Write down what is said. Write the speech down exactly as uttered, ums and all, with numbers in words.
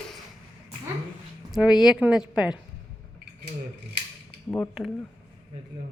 હવે એકને જ પાડ. બોટલ. એટલે.